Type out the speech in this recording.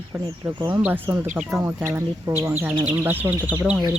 பண்ணிகிட்ருக்கோம். பஸ் வந்ததுக்கப்புறம் அவங்க கிளம்பி போவாங்க. பஸ் வந்ததுக்கப்புறம் அவங்க ஏறி.